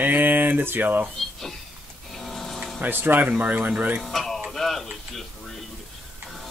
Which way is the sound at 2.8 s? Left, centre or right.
Right.